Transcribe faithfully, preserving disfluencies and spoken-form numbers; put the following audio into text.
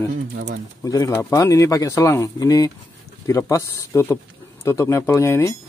Hmm, delapan. Kunci ring delapan, ini pakai selang. Ini dilepas tutup tutup nepelnya ini.